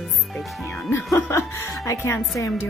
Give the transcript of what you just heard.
they can. I can't say I'm doing